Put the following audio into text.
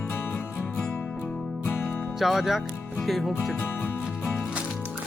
যাওয়া যাক সেই হোমস্টে।